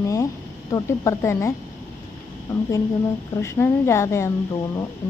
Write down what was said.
പിന്നെ തൊട്ടിപ്പുറത്ത് തന്നെ എനിക്കൊന്ന് കൃഷ്ണനും രാധയാണെന്ന് തോന്നുന്നു.